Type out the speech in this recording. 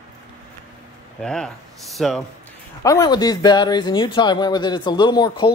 Yeah, so I went with these batteries. In Utah, I went with it. It's a little more cold.